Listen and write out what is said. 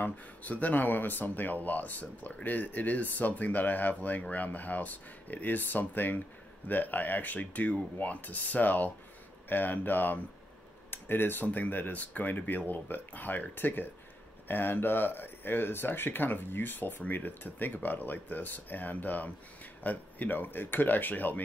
So then I went with something a lot simpler. It is something that I have laying around the house. It is something that I actually do want to sell, and it is something that is going to be a little bit higher ticket. And it's actually kind of useful for me to think about it like this. And it could actually help me.